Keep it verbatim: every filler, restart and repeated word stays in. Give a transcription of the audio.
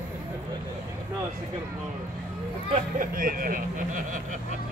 No, it's to get it lower. Yeah.